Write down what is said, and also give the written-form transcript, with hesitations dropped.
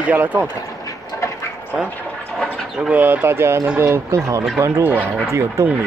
佳的状态啊。如果大家能够更好的关注我，我就有动力。